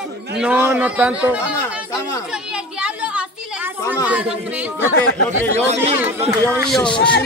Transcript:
No, no tanto. Y el diablo así le hizo. Lo que yo vi,